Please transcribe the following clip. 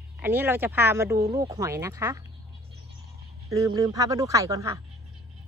อันนี้เราจะพามาดูลูกหอยนะคะ ลืมพามาดูไข่ก่อนค่ะ